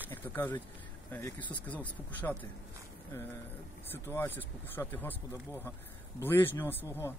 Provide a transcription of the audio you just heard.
Як то кажуть, як Ісус сказав, спокушати ситуацію, спокушати Господа Бога, ближнього свого.